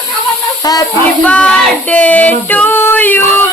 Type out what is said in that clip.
Happy birthday to you.